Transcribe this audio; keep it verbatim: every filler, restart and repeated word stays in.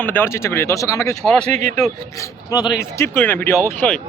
আমরা দেওয়ার চেষ্টা করি। দর্শক, আমরা কিন্তু সরাসরি কিন্তু কোনো ধরনের স্কিপ করি না ভিডিও অবশ্যই।